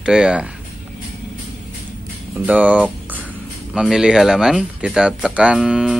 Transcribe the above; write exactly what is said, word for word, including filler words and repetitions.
Ya. Untuk memilih halaman kita tekan.